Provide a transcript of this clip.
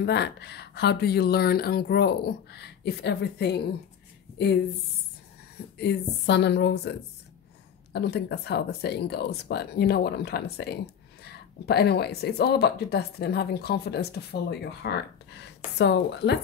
That, how do you learn and grow if everything is sun and roses? I don't think that's how the saying goes, but you know what I'm trying to say. But anyway, so it's all about your destiny and having confidence to follow your heart. So let's